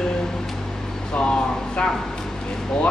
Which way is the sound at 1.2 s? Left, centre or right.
Left.